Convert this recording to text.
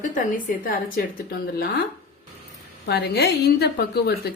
தண்ணி சேர்த்து அரைச்சி எடுத்துட்டு வந்துடலாம். பாருங்க, இந்த பக்குவத்துக்கு.